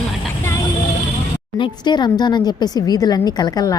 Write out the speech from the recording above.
Next day Ramzan అని చెప్పేసి వీధులన్నీ కలకల.